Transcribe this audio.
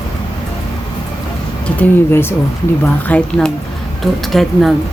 Kita niyo guys, oh, di ba? Kahit nag